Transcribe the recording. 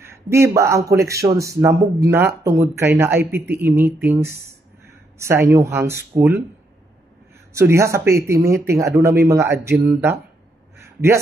Di ba ang collections namugna tungod kay naay PTA meetings sa inyong school? So diha sa PTA meeting aduna may mga agenda. Diha.